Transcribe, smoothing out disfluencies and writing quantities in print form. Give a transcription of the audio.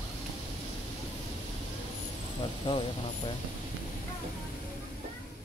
Nggak tahu ya kenapa ya.